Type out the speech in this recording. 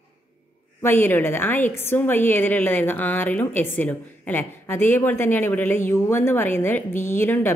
വൈയിലുള്ളത്. ആ എക്സും വൈ ഏതിലുള്ളതായിരുന്നു? ആറിലും എസ്സിലും അല്ലേ? അതേപോലെ തന്നെയാണ് ഇവിടെയുള്ള യു എന്ന് പറയുന്നത് വിയിലും.